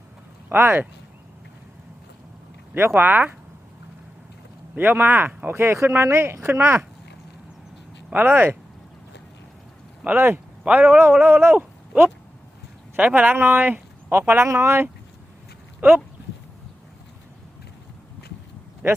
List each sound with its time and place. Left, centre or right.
0.5 s a man's voice: right
2.7 s a man's voice: right
3.1 s speech: right
4.8 s a man's voice: right
6.0 s speech: right
8.1 s a man's voice: right
10.2 s a man's voice: right
10.7 s a man's voice: right
14.1 s speech: right
15.8 s a man's voice: right
18.8 s speech: right